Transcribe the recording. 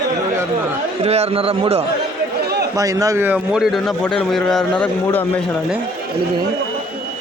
26.5 మూడు. బా, ఇందాక మూడు ఇటు ఉన్న పొట్టేలు 26.5కు మూడు అమ్మేశాడండి, వెళ్ళిపోయినాయి.